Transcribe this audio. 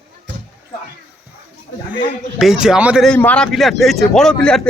পেয়েছে আমাদের এই মারা প্লেয়ার পেয়েছে, বড় প্লেয়ার।